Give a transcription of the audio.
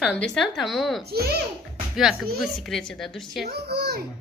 Фаҳмидестам, тамом. Биё, ака, бугӯ секрет шуда душ чия?